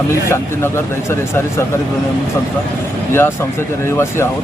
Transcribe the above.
आम्ही शांतीनगर दहिसर SRE सहकारी गृहनिर्माण संस्था या संस्थेचे रहिवासी आहोत.